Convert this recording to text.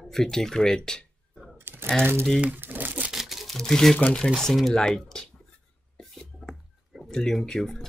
Pretty great. And the video conferencing light, the Lume Cube.